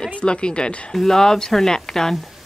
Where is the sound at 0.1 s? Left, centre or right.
Left.